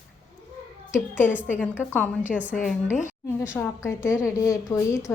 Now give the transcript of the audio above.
Tip తెలిస్తే కనుక comment చేసేయండి. ఇంకా షాప్కి అయితే రెడీ అయిపోయి.